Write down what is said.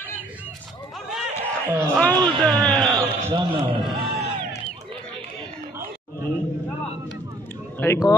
Run out.